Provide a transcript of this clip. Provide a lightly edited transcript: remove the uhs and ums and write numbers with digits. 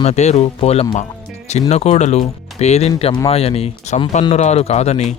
ఆమె పేరు పోలమ్మ. చిన్న కోడలు పేదింటి అమ్మాయని, సంపన్నురాలు కాదని.